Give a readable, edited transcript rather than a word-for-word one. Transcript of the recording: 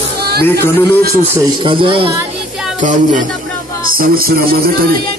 మీ కనులే చూసాయి కదా. కావున సంవత్సరం మొదటని.